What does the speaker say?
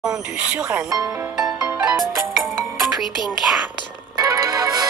Sur un Creeping cat.